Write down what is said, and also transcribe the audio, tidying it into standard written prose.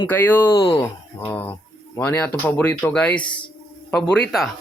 Kayo. Oh, mao ni atong paborito, guys. Paborita.